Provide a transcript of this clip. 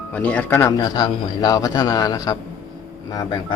วันนี้แอดก็นำแนวทางหวยลาวพัฒนานะครับ มาแบ่งปัน